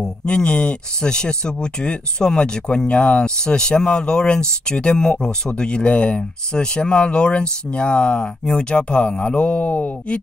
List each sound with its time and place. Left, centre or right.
0.0 s speech: left